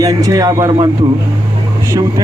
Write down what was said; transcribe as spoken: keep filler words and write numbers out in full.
यांचे आभार मानतो. शिवते.